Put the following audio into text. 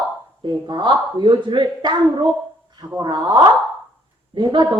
내가 보여줄 땅으로 가거라. 내가.